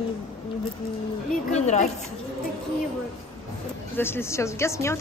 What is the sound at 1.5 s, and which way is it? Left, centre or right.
Speech, left.